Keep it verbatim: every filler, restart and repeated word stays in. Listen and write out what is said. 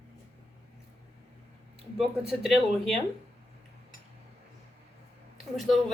Поки це трилогія. Можливо,